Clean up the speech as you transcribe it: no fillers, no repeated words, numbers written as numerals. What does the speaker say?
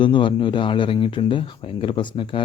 എന്ന് പറഞ്ഞ ഒരാൾ ഇറങ്ങിയിട്ടുണ്ട്. ഭയങ്കര പ്രശ്നക്കാരൻ.